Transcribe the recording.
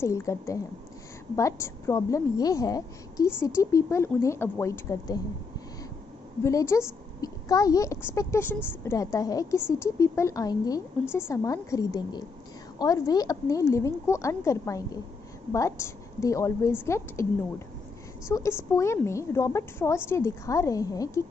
Cell करते हैं। But problem ये है कि सिटी पीपल उन्हें अवॉइड करते हैं। विलेजेस का ये एक्सपेक्टेशंस रहता है कि सिटी पीपल आएंगे, उनसे सामान खरीदेंगे और वे अपने लिविंग को अर्न कर पाएंगे, but they always get ignored. So इस पोएम में रॉबर्ट फ्रॉस्ट ये दिखा रहे हैं कि।